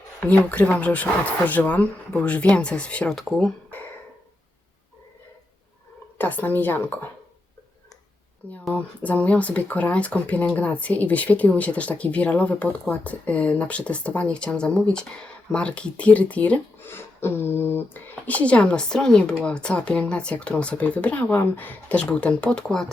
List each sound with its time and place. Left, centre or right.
0.2 s speech: left
3.2 s speech: centre
6.1 s a woman's voice: left
8.7 s speech: centre
16.9 s speech: left; by 22.9 s centre